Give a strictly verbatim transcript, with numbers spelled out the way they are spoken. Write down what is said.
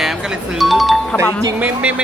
มก็เลยซื้อ พะบอม แต่จริงๆไม่ไม่ไม่